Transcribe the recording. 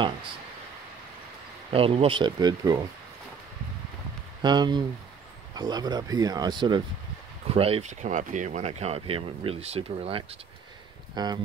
Oh, it'll wash that bird poo off. I love it up here. I sort of crave to come up here. When I come up here, I'm really super relaxed.